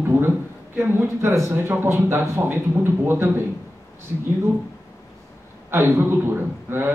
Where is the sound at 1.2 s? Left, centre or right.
Right.